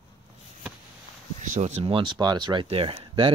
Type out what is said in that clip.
So it's in one spot, it's right there. That